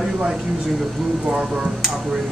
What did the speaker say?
Do you like using the Bluebarber operating